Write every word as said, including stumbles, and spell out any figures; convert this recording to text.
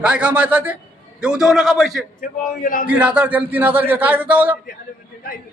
काय कामाचं ते? देऊ देऊ नका पैसे. दीड हजार दिले, तीन हजार दिले, काय करता हो?